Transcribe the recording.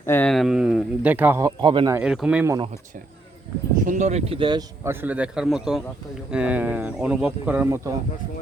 দেখা হবে না, এরকমই মনে হচ্ছে। সুন্দর একটি দেশ, আসলে দেখার মতো, অনুভব করার মতো।